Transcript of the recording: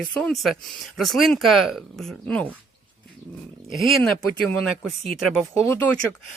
Сонце, рослинка, ну, гине, потім вона якось її треба в холодочок.